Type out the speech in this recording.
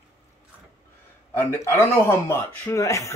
And I don't know how much.